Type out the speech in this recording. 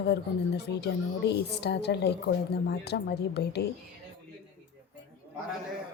ವರೆಗೂ ನನ್ನ ವಿಡಿಯೋ ನೋಡಿ, ಇಷ್ಟ ಆದರೆ ಲೈಕ್ ಕೊಡೋದನ್ನ ಮಾತ್ರ ಮರಿಬೇಡಿ.